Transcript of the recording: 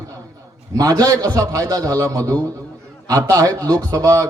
माझा एक असा फायदा झाला मधू, आता आहेत लोकसभा.